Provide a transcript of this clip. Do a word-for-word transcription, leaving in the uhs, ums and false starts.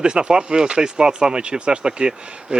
Десь на фарт ви ось цей склад саме, чи все ж таки?